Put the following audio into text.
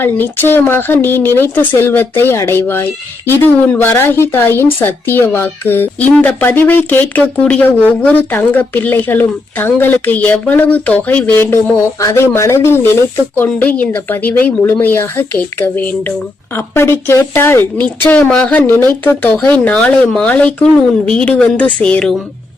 நிச்சயமாக நீ நினைத்த செல்வத்தை அடைவாய். இது உன் வராகி தாயின் சத்திய வாக்கு. இந்த பதிவை கேட்கக்கூடிய ஒவ்வொரு தங்க பிள்ளைகளும் தங்களுக்கு எவ்வளவு தொகை வேண்டுமோ அதை மனதில் நினைத்து கொண்டு இந்த பதிவை முழுமையாக கேட்க வேண்டும். அப்படி கேட்டால் நிச்சயமாக நினைத்த தொகை நாளை மாலைக்குள் உன் வீடு வந்து சேரும்.